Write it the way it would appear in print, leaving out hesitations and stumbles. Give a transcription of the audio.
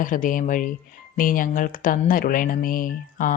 ഹൃദയം വഴി നീ ഞങ്ങൾക്ക് തന്നരുളണമേ.